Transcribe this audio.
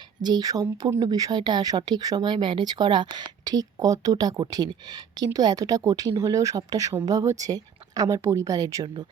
যে এই সম্পূর্ণ বিষয়টা সঠিক সময়ে ম্যানেজ করা ঠিক কতটা কঠিন। কিন্তু এতটা কঠিন হলেও সবটা সম্ভব হচ্ছে আমার পরিবারের জন্য।